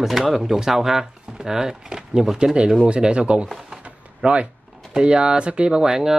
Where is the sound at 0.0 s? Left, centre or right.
Centre.